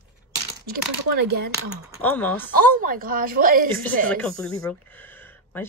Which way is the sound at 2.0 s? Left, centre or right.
Centre.